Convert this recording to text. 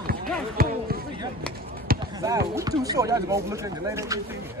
We too short. Y'all just gonna overlook that and lay that bitch in.